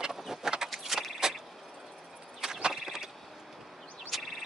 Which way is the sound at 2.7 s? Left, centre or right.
Centre.